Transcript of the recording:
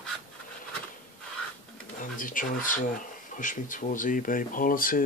And he tried to push me towards eBay policies.